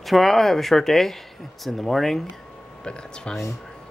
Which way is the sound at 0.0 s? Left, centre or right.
Centre.